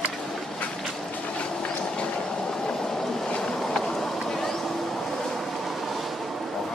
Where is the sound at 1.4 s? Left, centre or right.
Left.